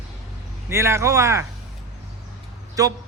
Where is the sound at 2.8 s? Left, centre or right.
Centre.